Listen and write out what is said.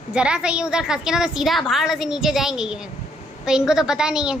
जरा सा ये उधर खसके ना तो सीधा भाड़ से नीचे जाएंगे ये, तो इनको तो पता नहीं है।